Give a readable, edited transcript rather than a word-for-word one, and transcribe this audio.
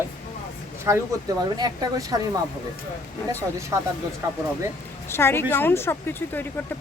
শাড়িও করতে পারবেন, একটা করে শাড়ির মাপ হবে, ঠিক আছে? হয়তো 7-8 গজ কাপড় হবে। শাড়ি, গাউন সবকিছু তৈরি করতে।